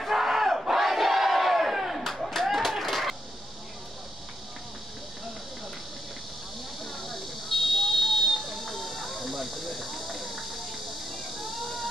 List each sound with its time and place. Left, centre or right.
0.1 s crowd: centre
0.7 s crowd: centre
2.0 s a sound: centre
2.8 s printer: centre
6.8 s buzzer: centre
11.3 s a sound: centre